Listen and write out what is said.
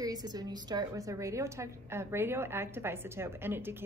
Series is when you start with a radioactive isotope and it decays.